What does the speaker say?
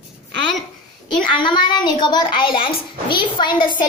And in Andaman and Nicobar Islands, we find the